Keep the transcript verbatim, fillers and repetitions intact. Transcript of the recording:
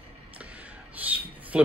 Flip.